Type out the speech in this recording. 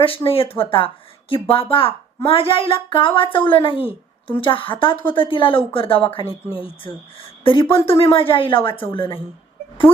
प्रश्न येत होता की बाबा, माझ्या आईला का वाचवलं नाही? तुमच्या हातात होतं तिला लवकर दवाखान्यात न्यायचं, तरी पण तुम्ही माझ्या आईला वाचवलं नाही.